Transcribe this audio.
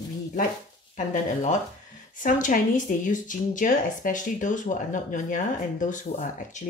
We like pandan a lot. Some Chinese, they use ginger, especially those who are not Nyonya and those who are actually